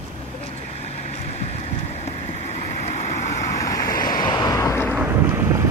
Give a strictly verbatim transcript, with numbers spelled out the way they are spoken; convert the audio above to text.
(no speech)